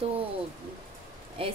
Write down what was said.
तो।